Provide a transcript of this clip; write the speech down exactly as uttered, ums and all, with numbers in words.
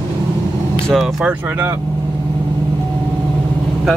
So it fires right up.